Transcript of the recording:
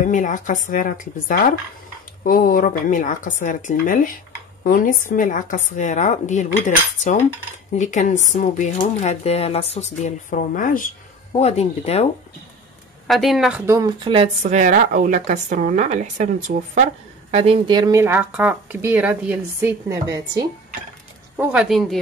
ملعقة صغيرة البزار وربع ملعقة صغيرة الملح ونصف ملعقة صغيرة ديال بودره الثوم اللي كنسمو بهم هاد la sauce ديال الفروماج. وغادي نبداو. غادي ناخذ مقلاة صغيرة اولا كاسرونه على حسب متوفر. غادي ندير ملعقة كبيرة ديال الزيت نباتي وغادي ندير.